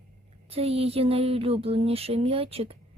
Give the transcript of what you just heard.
Це її найулюбленіший м'ячик.